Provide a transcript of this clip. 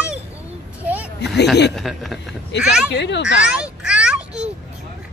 Eat it. Is that good or bad? I eat.